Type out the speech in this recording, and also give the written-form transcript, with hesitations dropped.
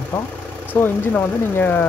so இன்ஜினை வந்து நீங்கள்